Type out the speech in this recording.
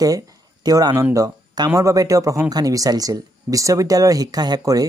তেওঁৰ আনন্দ। কামৰ বাবে তেওঁ প্ৰশংসা নিবিচাৰিছিল। বিশ্ববিদ্যালয়ৰ শিক্ষা শেষ কৰি।